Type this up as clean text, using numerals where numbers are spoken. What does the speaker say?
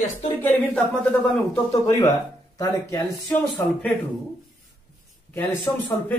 73 kelvin ତାପମାତ୍ରା ତାକୁ ଆମେ ଉତ୍ତପ୍ତ କରିବା, ତାହେଲେ କ୍ୟାଲସିୟମ ସଲଫେଟରୁ କ୍ୟାଲସିୟମ ସଲଫେଟ।